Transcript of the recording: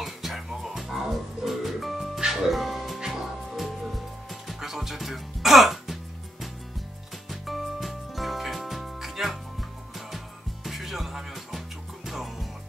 잘 먹어. 그래서 어쨌든 이렇게 그냥 먹는 것보다 퓨전하면서 조금 더.